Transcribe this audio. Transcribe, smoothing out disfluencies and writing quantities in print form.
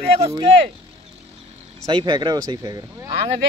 सही फेंक रहे हो, सही फेंक रहे हो।